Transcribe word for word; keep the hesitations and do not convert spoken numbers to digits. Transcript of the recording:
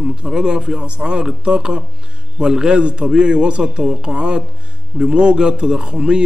المطاردة في أسعار الطاقة والغاز الطبيعي وسط توقعات بموجة تضخمية.